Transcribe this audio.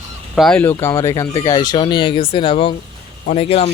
প্রায় লোক আমার এখান থেকে আইসাও নিয়ে গেছেন এবং অনেকের।